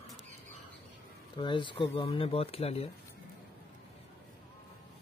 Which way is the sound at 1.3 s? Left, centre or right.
Centre.